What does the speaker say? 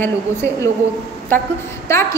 लोगों तक, ताकि।